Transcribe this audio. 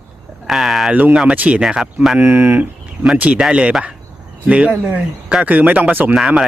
ลุงเอามาฉีดเนี่ยครับ มันฉีดได้เลยปะหรือ ได้เลย ก็คือไม่ต้องผสมน้ำอะไร